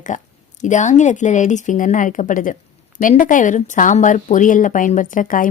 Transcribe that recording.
இது ஆங்கிலத்தில் லேடிஸ் ஃபிங்கர்னு அழைக்கப்படுது. வெண்டைக்காய் வெறும் சாம்பார் பொரியலில் பயன்படுத்துகிற காய்.